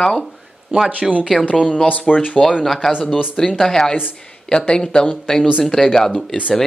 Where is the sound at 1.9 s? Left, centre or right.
Left.